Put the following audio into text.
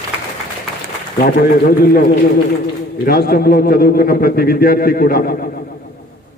రాబోయే రోజుల్లో ఈ రాష్ట్రంలో చదువుకున్న ప్రతి విద్యార్థి కూడా.